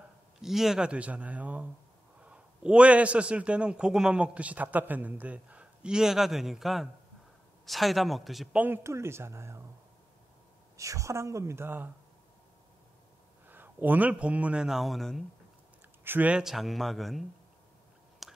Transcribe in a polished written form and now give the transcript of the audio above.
이해가 되잖아요. 오해했었을 때는 고구마 먹듯이 답답했는데 이해가 되니까 사이다 먹듯이 뻥 뚫리잖아요. 시원한 겁니다. 오늘 본문에 나오는 주의 장막은